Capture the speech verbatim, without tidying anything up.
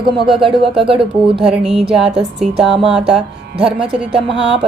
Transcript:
మొగ గడువక గడుపు ధరణీ జాత సీతామాత ధర్మచరిత మహాప.